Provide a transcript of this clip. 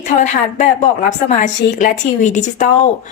โทรทัศน์แบบบอกรับสมาชิกและทีวีดิจิตอล